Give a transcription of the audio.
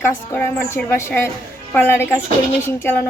কাজ করায় মানুষের বাসায়, পার্লারে কাজ করি, মেশিন চালানো।